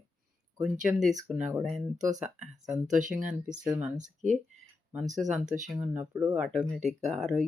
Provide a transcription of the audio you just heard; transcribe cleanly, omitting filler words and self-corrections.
కొంచెం తీసుకున్నా కూడా ఎంతో సంతోషంగా అనిపిస్తుంది మనసుకి. మనసు సంతోషంగా ఉన్నప్పుడు ఆటోమేటిక్గా ఆరోగ్యం.